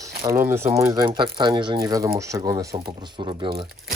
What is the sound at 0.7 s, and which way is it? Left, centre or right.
Speech, centre.